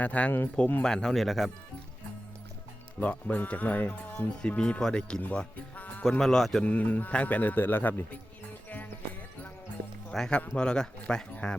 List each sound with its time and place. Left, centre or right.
0.0 s a man's voice: centre
3.0 s speech: centre
6.1 s speech: centre
6.7 s a man's voice: centre
10.1 s speech: centre